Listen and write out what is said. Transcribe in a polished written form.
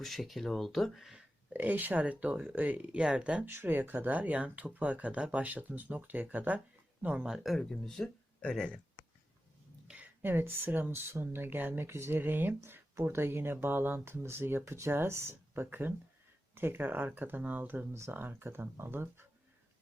Bu şekil oldu. E işaretli yerden şuraya kadar, yani topuğa kadar, başladığımız noktaya kadar normal örgümüzü örelim. Evet, sıramın sonuna gelmek üzereyim. Burada yine bağlantımızı yapacağız. Bakın, tekrar arkadan aldığımızı arkadan alıp